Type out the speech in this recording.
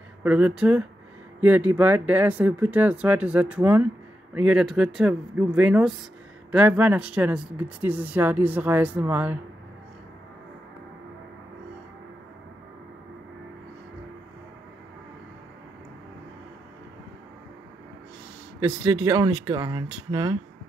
Oder dritte. Hier die beiden, der erste Jupiter, der zweite Saturn und hier der dritte Venus. Drei Weihnachtssterne gibt es dieses Jahr, diese Reise mal. Das hätte ich auch nicht geahnt, ne?